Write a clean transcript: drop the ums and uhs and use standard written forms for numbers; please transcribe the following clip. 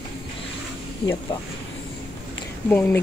Il n'y a pas. Bon, il